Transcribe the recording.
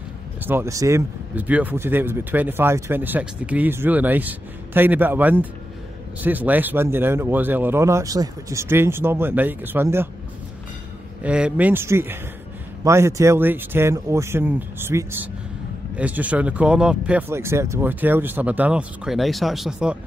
It's not the same. It was beautiful today. It was about 25, 26 degrees, really nice. Tiny bit of wind. I'd say it's less windy now than it was earlier on actually, which is strange. Normally at night it gets windier. Main Street, my hotel, the H10 Ocean Suites, is just round the corner. Perfectly acceptable hotel, just have my dinner. It was quite nice actually, I thought.